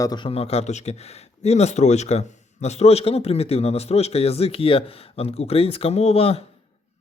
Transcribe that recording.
То що на карточки. І настроєчка. Настроєчка, ну, примітивна настроєчка, язик є українська мова.